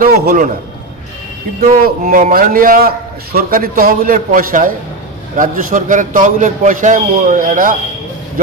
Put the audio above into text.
হলো না। কিন্তু মাননীয় সরকারি তহবিলের পয়সায়, রাজ্য সরকারের তহবিলের পয়সায় একটা।